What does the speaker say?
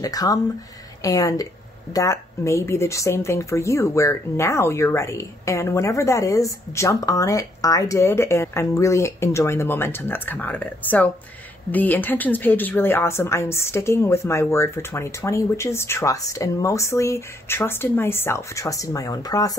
To come. And that may be the same thing for you, where now you're ready. And whenever that is, jump on it. I did, and I'm really enjoying the momentum that's come out of it. So the intentions page is really awesome. I am sticking with my word for 2020, which is trust, and mostly trust in myself, trust in my own process.